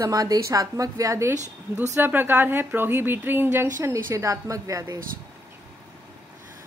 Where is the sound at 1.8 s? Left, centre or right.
Right.